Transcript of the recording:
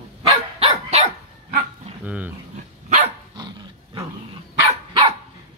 Ừ.